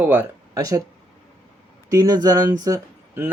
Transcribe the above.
पवार अशा तीन जणांचं.